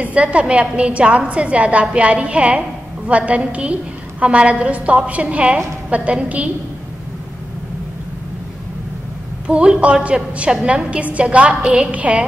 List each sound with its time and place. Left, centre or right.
0.0 s a woman's voice: right
9.5 s a woman's voice: centre